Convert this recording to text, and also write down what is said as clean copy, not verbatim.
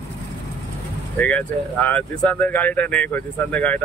ঠিক আছে। আর জিসানদের গাড়িটা নেই গো, জিসানদের গাড়িটা।